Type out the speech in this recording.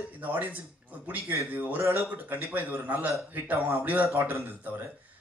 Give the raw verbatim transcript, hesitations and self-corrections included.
இந்த ஆடியன்ஸுக்கு பிடிக்கும், இது ஒரு அளவுக்கு கண்டிப்பாக இது ஒரு நல்ல ஹிட் ஆகும் அப்படி தான் தாட் இருந்தது தவிர.